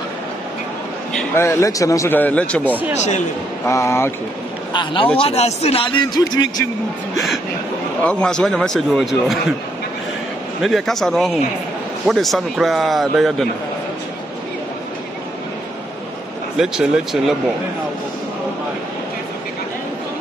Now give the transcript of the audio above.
Lecce no nso kyerɛ Lecce bɔ. Chile. Ah, okay. Ah, na wo da si na de ntutumi kyi mu. Ɔho ase wanya message wɔ akyi hɔ. Me deɛ kasa no ɔho. Wode sa me koraa ɛbɛyɛ dene. Lecce, Lecce, lebɔ.